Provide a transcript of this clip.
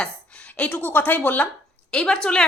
এইটুকু কথাই বললাম। এইবার চলে।